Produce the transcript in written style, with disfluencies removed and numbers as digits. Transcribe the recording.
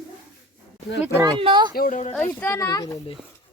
मित्रांनो, इथं ना.